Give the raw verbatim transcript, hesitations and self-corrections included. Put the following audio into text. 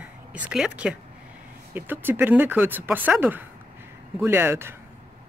Из клетки. И тут теперь ныкаются по саду, гуляют.